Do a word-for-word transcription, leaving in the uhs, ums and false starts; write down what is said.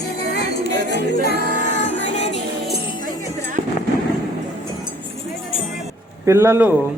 పిల్లలు.